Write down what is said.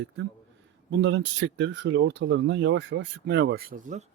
Bunların çiçekleri şöyle ortalarından yavaş yavaş çıkmaya başladılar.